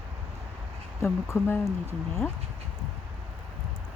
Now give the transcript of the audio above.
너무 고마운 일이네요.